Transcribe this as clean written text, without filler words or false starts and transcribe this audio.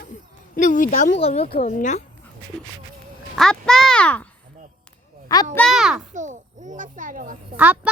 근데 우리 나무가 왜 이렇게 없냐? 아빠! 아빠! 갔어. 응가 싸러 갔어. 아빠!